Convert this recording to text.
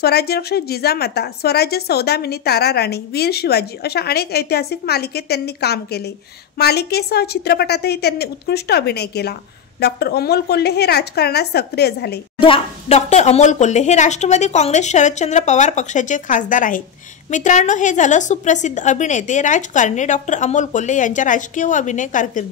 स्वराज्यरक्षक जिजामाता, स्वराज्य सौदामिनी तारा राणी, वीर शिवाजी अशा अनेक ऐतिहासिक मालिकेत त्यांनी काम केले. मालिकेसह चित्रपटातही त्यांनी उत्कृष्ट अभिनय केला. डॉक्टर अमोल कोल्हे हे राजकारणात सक्रिय झाले. डॉक्टर अमोल कोल्हे हे राष्ट्रवादी काँग्रेस शरदचंद्र पवार पक्षाचे खासदार आहेत. मित्रांनो, हे झालं सुप्रसिद्ध अभिनेते राजकारणी डॉक्टर अमोल कोल्हे यांच्या राजकीय व अभिनय कारकिर्दी.